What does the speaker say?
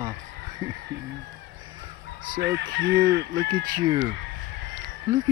So cute. Look at you. Look.